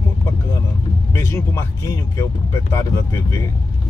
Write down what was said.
Muito bacana. Beijinho pro Marquinho, que é o proprietário da TV.